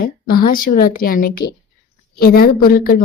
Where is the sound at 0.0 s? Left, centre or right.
Left.